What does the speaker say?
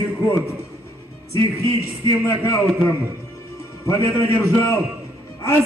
Секунд. Техническим нокаутом победу одержал.